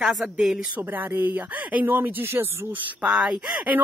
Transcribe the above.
Casa dele sobre a areia, em nome de Jesus, Pai, em